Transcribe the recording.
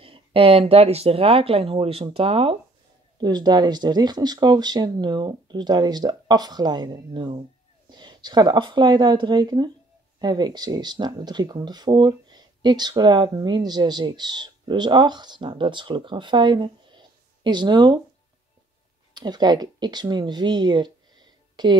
En daar is de raaklijn horizontaal. Dus daar is de richtingscoëfficiënt 0. Dus daar is de afgeleide 0. Dus ik ga de afgeleide uitrekenen. Fx is, nou, de 3 komt ervoor. X kwadraat min 6x plus 8. Nou, dat is gelukkig een fijne. Is 0. Even kijken, x min 4 keer.